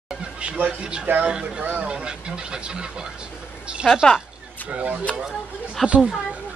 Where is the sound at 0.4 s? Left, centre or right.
Right.